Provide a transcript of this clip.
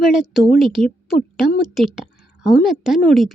ಅವಳ ತೋಳಿಗೆ ಪುಟ್ಟ ಮುತ್ತಿಟ್ಟ. ಅವನತ್ತ ನೋಡಿದ್ಲು.